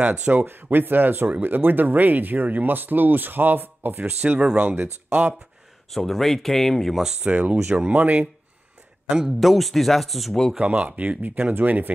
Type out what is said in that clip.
That. So with the raid here, you must lose half of your silver rounded up. So the raid came, you must lose your money, and those disasters will come up. You cannot do anything.